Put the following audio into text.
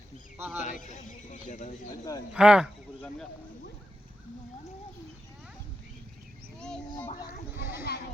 হ্যাঁ।